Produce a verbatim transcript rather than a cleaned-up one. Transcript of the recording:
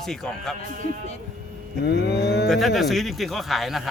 สี่กล่องครับ แต่ถ้าจะซื้อจริงๆก็ขายนะครับ